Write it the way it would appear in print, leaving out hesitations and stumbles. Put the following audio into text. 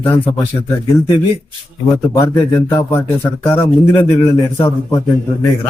ವಿಧಾನಸಭಾ ಕ್ಷೇತ್ರ ಗೆಲ್ತೀವಿ. ಇವತ್ತು ಭಾರತೀಯ ಜನತಾ ಪಾರ್ಟಿಯ ಸರ್ಕಾರ ಮುಂದಿನ ದಿನಗಳಲ್ಲಿ 2028ರಲ್ಲಿ.